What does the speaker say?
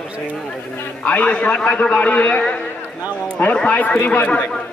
आइए स्मार्ट का जो गाड़ी है 4531।